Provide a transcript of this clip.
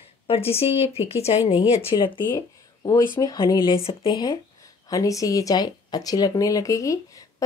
पर जिसे ये फीकी चाय नहीं अच्छी लगती है वो इसमें हनी ले सकते हैं, हनी से ये चाय अच्छी लगने लगेगी।